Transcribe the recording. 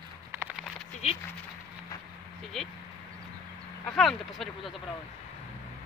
Сидеть. Сидеть. А Ханна-то посмотри, куда забралась.